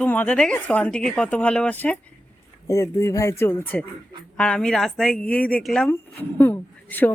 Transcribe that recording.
মজা দেখেছো আন্টিকে কত ভালোবাসে। এই যে দুই ভাই চলছে, আর আমি রাস্তায় গিয়েই দেখলাম।